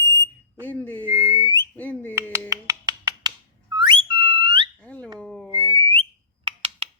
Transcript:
Windy, Windy. Halo.